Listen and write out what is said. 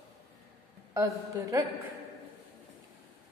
अदरक।